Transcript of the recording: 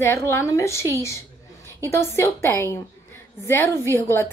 Lá no meu x. Então, se eu tenho 0,3